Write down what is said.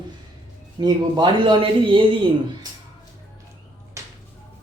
మీకు బాడీలో అనేది ఏది.